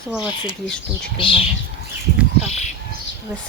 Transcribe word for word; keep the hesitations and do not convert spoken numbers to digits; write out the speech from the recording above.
Це дві штучки в мене. Так.